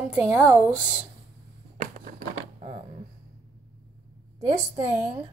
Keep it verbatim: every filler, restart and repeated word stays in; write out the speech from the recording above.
Something else. Um, this thing.